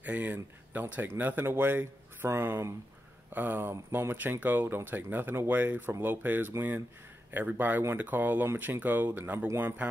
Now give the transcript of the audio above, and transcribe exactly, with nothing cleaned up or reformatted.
And don't take nothing away from um, Lomachenko. Don't take nothing away from Lopez win. Everybody wanted to call Lomachenko the number one pound.